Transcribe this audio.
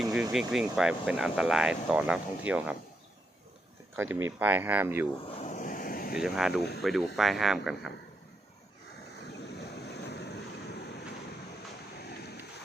กลิ้งกลิ้งกลิ้งไปเป็นอันตรายต่อนักท่องเที่ยวครับ เขาจะมีป้ายห้ามอยู่ เดี๋ยวจะพาดูไปดูป้ายห้ามกันครับ